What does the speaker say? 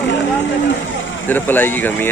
सिर्फ पलाई की कमी है।